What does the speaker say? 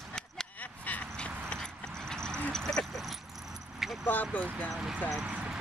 Bob goes down the side.